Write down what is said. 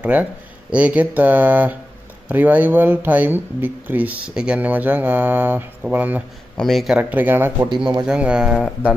එකක්. ඒකෙත් revival time decrease. ඒ කියන්නේ මචං බලන්න මම මේ කැරක්ටර් එක ගැන නම් කොටින්ම මචං.